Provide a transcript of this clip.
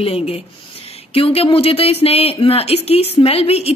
लेंगे, क्योंकि मुझे तो इसकी स्मेल भी।